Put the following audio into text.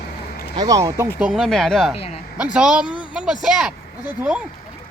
ให้เว้าตรงๆนะแม่เด้อ เป็นยังไง มันสมมันบ่แซ่บมันใส่ถุง